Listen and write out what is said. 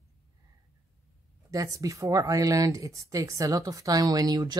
That's before I learned it takes a lot of time when you